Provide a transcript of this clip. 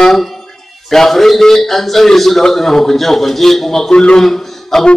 Kafirai dai an tsare su da waɗannan hukunce-hukunce, kuma kullum abubuwa.